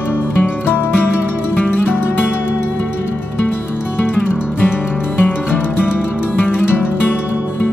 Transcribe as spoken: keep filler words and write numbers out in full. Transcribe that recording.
(no speech)